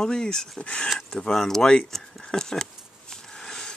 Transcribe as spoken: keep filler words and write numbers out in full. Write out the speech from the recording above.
These. Devon White.